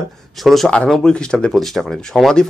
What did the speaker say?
1698 খ্রিস্টাব্দে প্রতিষ্ঠা করেন। সমাধি।